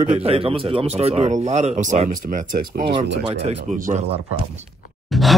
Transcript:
Page. I'm gonna start doing a lot of. I'm sorry, Mr. Math Textbook. Harm to my textbook, bro. Got a lot of problems.